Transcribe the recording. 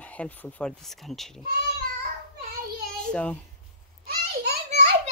Helpful for this country. So.